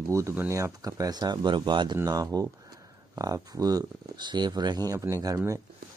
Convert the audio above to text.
मजबूत बने, आपका पैसा बर्बाद ना हो, आप सेफ रहें अपने घर में।